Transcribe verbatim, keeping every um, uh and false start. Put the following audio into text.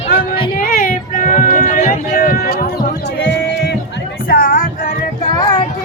અમને પ્રાણ પ્યારું છે. સાગર કાંઠે.